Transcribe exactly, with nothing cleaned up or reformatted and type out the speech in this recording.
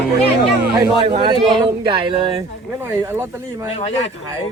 ให้ลอยมา ไม่ได้ลงใหญ่เลย ไม่หน่อยเอาลอตเตอรี่มาขาย